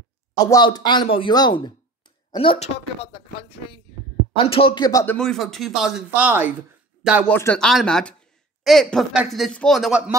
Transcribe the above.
A Wild Animal of Your Own. I'm not talking about the country. I'm talking about the movie from 2005 that I watched on Animat. It perfected its form that went